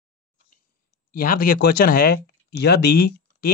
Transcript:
यहाँ देखिए क्वेश्चन है, यदि।